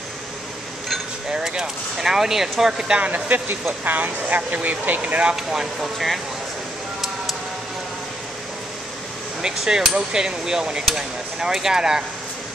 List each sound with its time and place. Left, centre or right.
1.3 s speech: centre
3.1 s speech: right
5.3 s speech: centre
9.4 s speech: centre